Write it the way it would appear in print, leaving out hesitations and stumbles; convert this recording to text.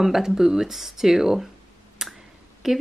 Combat boots to give.